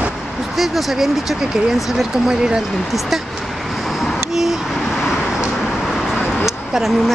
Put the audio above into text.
Ustedes nos habían dicho que querían saber cómo era ir al dentista. Y para mi